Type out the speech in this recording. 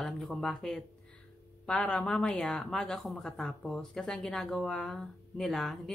Alam niyo kung bakit? Para mamaya, maaga akong makatapos. Kasi ang ginagawa nila, hindi